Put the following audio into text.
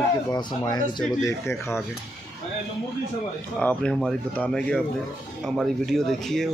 के पास हम आए हैं कि चलो देखते हैं खा के। आपने हमारी बताना है कि आपने हमारी वीडियो देखी है।